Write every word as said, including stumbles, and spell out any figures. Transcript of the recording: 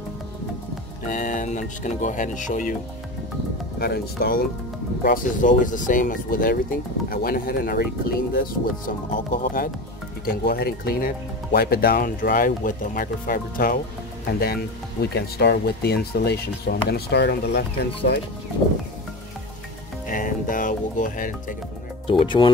And I'm just gonna go ahead and show you how to install them. The process is always the same as with everything. I went ahead and already cleaned this with some alcohol pad. You can go ahead and clean it, wipe it down dry with a microfiber towel, and then we can start with the installation. So I'm gonna start on the left hand side, and uh, we'll go ahead and take it from there. So what you wanna